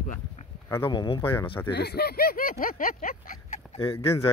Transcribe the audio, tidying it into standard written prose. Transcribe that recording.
あ、どうも、モンパイアの射程です。現在。